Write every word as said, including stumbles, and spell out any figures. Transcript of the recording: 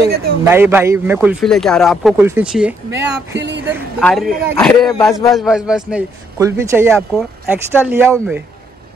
नहीं भाई, मैं कुल्फी लेके आ रहा हूँ. आपको कुल्फी चाहिए? मैं आपके लिए इधर अरे अरे, बस बस बस बस, नहीं, कुल्फी चाहिए आपको? एक्स्ट्रा लिया हूँ मैं.